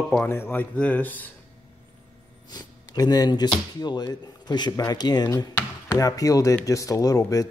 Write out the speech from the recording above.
Up on it like this, and then just peel it, push it back in. And I peeled it just a little bit.